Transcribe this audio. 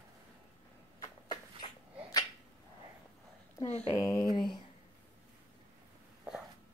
My baby.